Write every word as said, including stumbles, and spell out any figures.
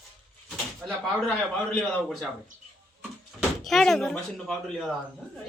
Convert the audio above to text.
એટલે પાવડર આવ્યો, પાવડર લેવા આવવું પડશે આપણે. હેડો. મશીનનો મશીનનો પાવડર લેવા આવવાનું છે.